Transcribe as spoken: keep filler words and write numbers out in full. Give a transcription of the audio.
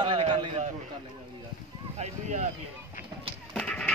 कर लेंगे, कर लेंगे।